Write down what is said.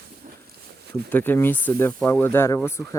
Тут таке місце, де впало дерево сухе.